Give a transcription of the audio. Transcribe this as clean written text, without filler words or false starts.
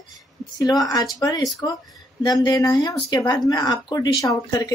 Slow आंच पर इसको दम देना है। उसके बाद मैं आपको डिश आउट करके।